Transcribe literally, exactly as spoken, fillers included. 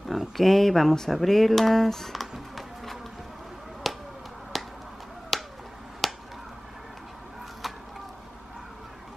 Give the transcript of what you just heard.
Ok, vamos a abrirlas.